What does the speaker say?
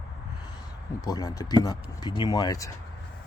Ну, погляньте, піна піднімається.